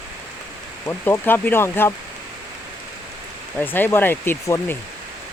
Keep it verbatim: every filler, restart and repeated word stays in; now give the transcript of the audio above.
ฝนตกครับพี่น้องครับ ไปใช้บ่ได้ติดฝนนี่